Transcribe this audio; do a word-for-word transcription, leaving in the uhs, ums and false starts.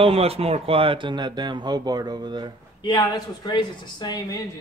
So much more quiet than that damn Hobart over there. Yeah, that's what's crazy. It's the same engine.